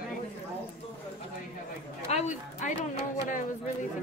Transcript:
I don't know what I was really thinking.